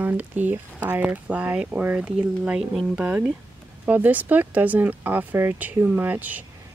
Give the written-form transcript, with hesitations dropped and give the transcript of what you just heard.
The firefly or the lightning bug. While this book doesn't offer too much